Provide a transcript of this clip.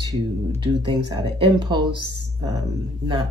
To do things out of impulse, not